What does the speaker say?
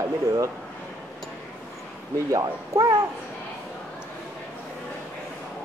Mới được. Mi giỏi quá.